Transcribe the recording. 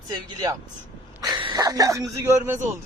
Sevgili yaptı. Bizim yüzümüzü görmez oldu.